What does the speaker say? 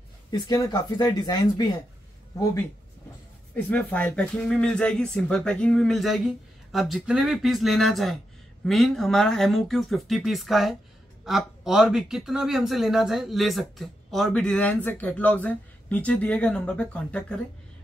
इसके अंदर काफी सारे डिजाइन भी हैं, वो भी इसमें फाइल पैकिंग भी मिल जाएगी, सिंपल पैकिंग भी मिल जाएगी। आप जितने भी पीस लेना चाहें, मेन हमारा MOQ 50 piece का है। आप और भी कितना भी हमसे लेना चाहें ले सकते हैं। और भी डिजाइन से कैटलॉग्स हैं, नीचे दिए गए नंबर पे कांटेक्ट करें।